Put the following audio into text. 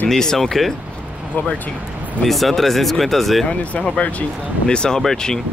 Nissan o quê? Robertinho. Nissan 350Z. É o Nissan Robertinho. Nissan Robertinho.